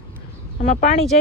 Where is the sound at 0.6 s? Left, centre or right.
Left.